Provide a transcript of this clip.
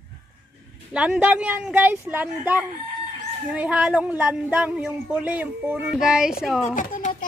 Landang yan guys, landang. Yung may halong landang, yung puli, yung puno guys, oh.